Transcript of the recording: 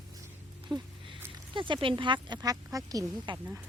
ก็จะเป็นผักกินคือกันเนาะ